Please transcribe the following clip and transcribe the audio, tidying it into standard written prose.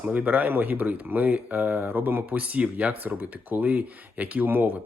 Ми вибираємо гібрид, ми робимо посів, як це робити, коли, які умови.